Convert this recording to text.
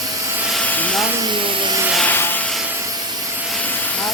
İnanmıyorum ya.